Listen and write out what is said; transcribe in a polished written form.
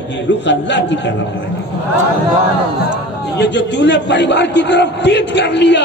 रुख अल्लाह की तरफ है। ये जो तूने परिवार की तरफ पीठ कर लिया।